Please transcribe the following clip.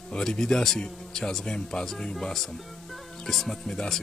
غریبي داسې چې ازغی یم په ازغیو باسم، قسمت مې داسې.